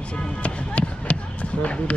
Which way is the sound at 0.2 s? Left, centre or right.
Left.